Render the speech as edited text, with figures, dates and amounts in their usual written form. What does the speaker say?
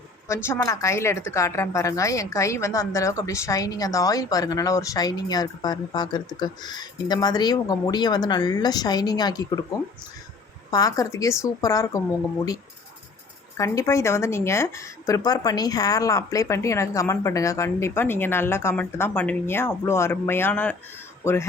கொஞ்சமாக நான் கையில் எடுத்து காட்டுறேன் பாருங்கள். என் கை வந்து அந்தளவுக்கு அப்படியே ஷைனிங், அந்த ஆயில் பாருங்கள், நல்லா ஒரு ஷைனிங்காக இருக்குது பாருங்கள் பார்க்குறதுக்கு. இந்த மாதிரி உங்கள் முடியை வந்து நல்லா ஷைனிங் ஆக்கி கொடுக்கும். பார்க்குறதுக்கே சூப்பராக இருக்கும் உங்கள் முடி. கண்டிப்பாக இதை வந்து நீங்கள் ப்ரிப்பேர் பண்ணி ஹேரில் அப்ளை பண்ணிட்டு எனக்கு கமெண்ட் பண்ணுங்கள். கண்டிப்பாக நீங்கள் நல்லா கமெண்ட் தான் பண்ணுவீங்க. அவ்வளோ அருமையான ஒரு.